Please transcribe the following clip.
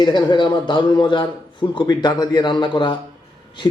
দেখেন হয়ে গেল আমার দারুণ মজার ফুলকপির ডাঁটা দিয়ে রান্না করা।